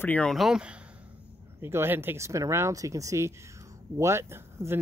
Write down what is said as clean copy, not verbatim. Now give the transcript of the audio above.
For your own home, you go ahead and take a spin around so you can see what the